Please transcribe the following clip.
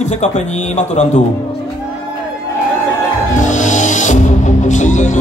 Překvapení maturantů.